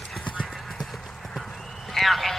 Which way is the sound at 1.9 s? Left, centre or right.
Centre.